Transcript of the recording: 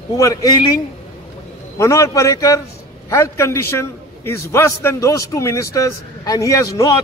Who were ailing. Manohar Parrikar's health condition is worse than those two ministers and he has no